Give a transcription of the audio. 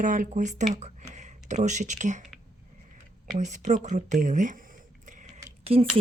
Спіральку ось так трошечки ось прокрутили. Кінці.